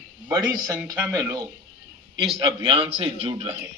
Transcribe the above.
बड़ी संख्या में लोग इस अभियान से जुड़ रहे हैं।